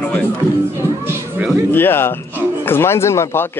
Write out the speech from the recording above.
Really? Yeah, because mine's in my pocket.